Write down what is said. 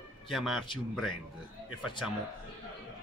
Chiamarci un brand e facciamo.